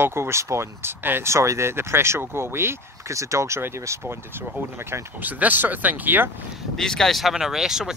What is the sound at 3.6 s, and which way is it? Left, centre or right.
Speech, right.